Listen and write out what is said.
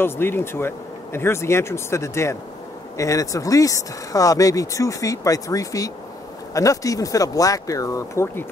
Leading to it, and here's the entrance to the den. And it's at least maybe 2 feet by 3 feet, enough to even fit a black bear or a porcupine.